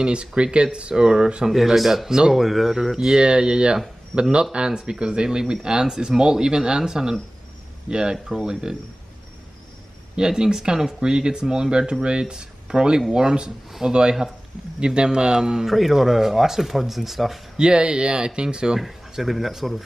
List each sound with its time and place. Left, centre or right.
0.0 s speech: right
1.5 s speech: centre
2.0 s speech: centre
2.3 s speech: centre
3.2 s speech: right
8.3 s speech: centre
10.1 s speech: centre
15.6 s speech: centre
17.6 s speech: right
18.8 s speech: centre